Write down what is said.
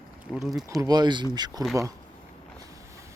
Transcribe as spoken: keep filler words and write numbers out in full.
Orada bir kurbağa ezilmiş, kurbağa.